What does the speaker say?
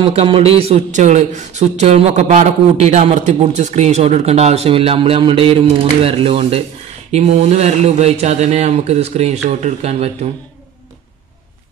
നമുക്ക് നമ്മുടെ ഈ സ്വിച്ചുകളുമൊക്കെ പാടെ കൂട്ടിയിട്ട് അമർത്തി പിടിച്ച് സ്ക്രീൻഷോട്ട് എടുക്കേണ്ട ആവശ്യമില്ല. നമ്മൾ നമ്മുടെ ഈ ഒരു 3 വിരൽ കൊണ്ട്, ഈ 3 വിരൽ ഉപയോഗിച്ചാൽ തന്നെ നമുക്കിത് സ്ക്രീൻഷോട്ട് എടുക്കാൻ പറ്റും.